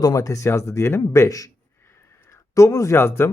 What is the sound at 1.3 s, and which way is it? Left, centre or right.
Speech, left.